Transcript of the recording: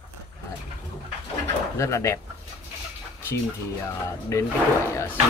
Đấy. Rất là đẹp. Chim thì đến cái tuổi sinh.